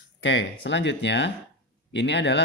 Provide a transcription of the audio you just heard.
Oke, selanjutnya ini adalah